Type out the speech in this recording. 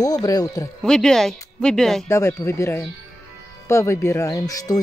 Доброе утро. Выбирай, выбирай. Да, давай повыбираем. Повыбираем, что